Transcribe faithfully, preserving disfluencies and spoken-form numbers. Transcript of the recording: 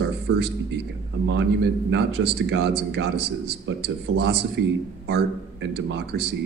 Our first beacon, a monument not just to gods and goddesses, but to philosophy, art, and democracy.